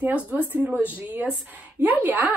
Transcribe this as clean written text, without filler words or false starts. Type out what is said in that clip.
Tem as duas trilogias. E, aliás,